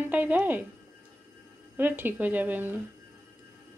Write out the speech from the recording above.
দেয়, ওটা ঠিক হয়ে যাবে এমনি।